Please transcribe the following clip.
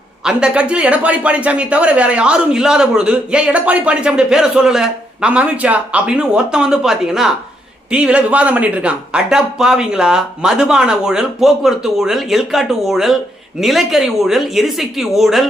அந்த கட்சியில எடப்பாடி பழனிசாமி தவிர வேற யாரும் இல்லாத பொழுது ஏன் எடப்பாடி பழனிசாமியுடைய பேரை சொல்லல நம்ம அமித்ஷா அப்படின்னு ஒருத்தன் வந்து பாத்தீங்கன்னா டிவியில விவாதம் பண்ணிட்டு இருக்கான். அடப்பாவீங்களா, மதுபான ஊழல், போக்குவரத்து ஊழல், எல்காட்டு ஊழல், நிலக்கரி ஊழல், எரிசக்தி ஊழல்.